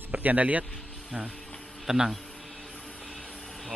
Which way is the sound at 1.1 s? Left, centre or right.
Centre.